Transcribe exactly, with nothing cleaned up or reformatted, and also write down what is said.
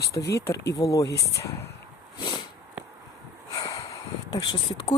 Просто вітер і вологість. Так що слідкуйте.